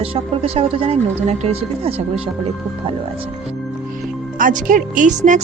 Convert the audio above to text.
সকলকে স্বাগত জানাই নতুন একটা রেসিপিতে। আশা করি সকলে খুব ভালো আছেন। আজকের এই স্ন্যাক্স।